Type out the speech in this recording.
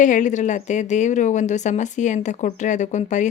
ಹೇಳಿದ್ರಲ್ಲ ಅತ್ತೆ, ದೇವರು ಒಂದು ಸಮಸ್ಯೆ ಅಂತ ಕೊಟ್ಟರೆ ಅದಕ್ಕೊಂದು.